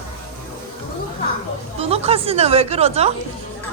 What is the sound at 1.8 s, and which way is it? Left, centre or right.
A woman's voice, centre.